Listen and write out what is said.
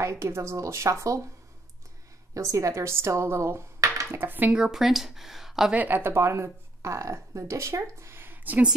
I give those a little shuffle, you'll see that there's still a little, like a fingerprint of it at the bottom of the dish here. So you can see